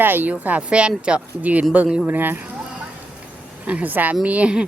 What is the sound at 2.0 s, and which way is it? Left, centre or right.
Speech, right.